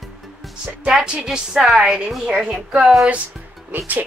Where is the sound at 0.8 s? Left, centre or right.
Centre.